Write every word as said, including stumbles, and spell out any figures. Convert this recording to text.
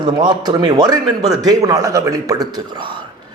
மாத்திரமே வரும் என்பதை தேவன் அழகா வெளிப்படுத்துகிறார்.